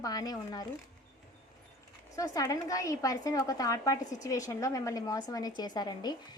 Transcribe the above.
బాగానే ఉన్నారు. సో సడన్గా ఈ పర్సన్ ఒక థర్డ్ పార్టీ సిచ్యువేషన్లో మిమ్మల్ని మోసం అనేది చేశారండి.